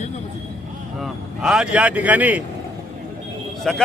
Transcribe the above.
आज या ठिकाणी सकाळ.